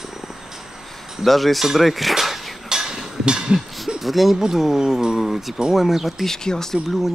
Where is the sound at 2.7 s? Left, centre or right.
Centre.